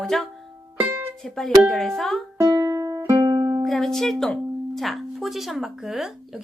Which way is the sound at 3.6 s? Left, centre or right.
Centre.